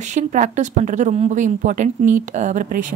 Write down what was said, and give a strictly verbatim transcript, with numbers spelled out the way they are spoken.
Question practice பண்ணுறது ரொம்பவே important NEET preparation.